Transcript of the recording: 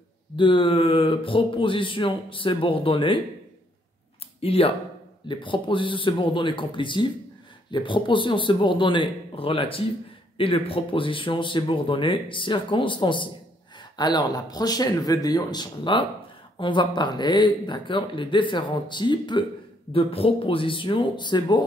De propositions subordonnées, il y a les propositions subordonnées complétives, les propositions subordonnées relatives et les propositions subordonnées circonstancielles. Alors, la prochaine vidéo, إن شاء الله, on va parler, d'accord, les différents types de propositions subordonnées.